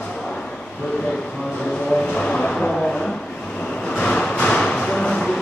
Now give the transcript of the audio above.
Free kick comes its way in the corner.